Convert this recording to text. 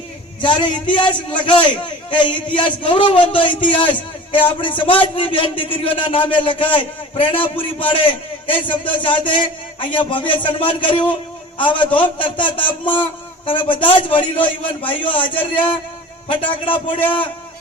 જ્યારે ઇતિહાસ લખાય એ ઇતિહાસ ગૌરવવંતો ઇતિહાસ એ આપણી સમાજની બેન દીકરીઓના નામે લખાય, પ્રેરણા પૂરી પાડે. એ શબ્દો સાથે અહીંયા ભવ્ય સન્માન કર્યું. આવા ધોમ તકતા તાપમાં તમે બધા જ વડીલો, ઇવન ભાઈઓ હાજર રહ્યા, ફટાકડા ફોડ્યા.